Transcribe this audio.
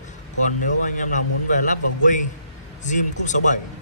Còn nếu anh em nào muốn về lắp vào Wave Gym Cúp 67.